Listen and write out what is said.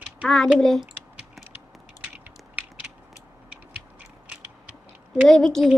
ดีไปเลย เหลืออีกไม่กี่